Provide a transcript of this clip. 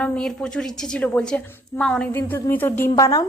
মেয়ের প্রচুর ইচ্ছে ছিল, বলছে মা অনেকদিন তো তুমি তো ডিম বানাও।